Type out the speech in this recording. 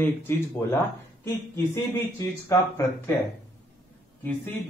एक चीज बोला कि किसी भी चीज का प्रत्यय, किसी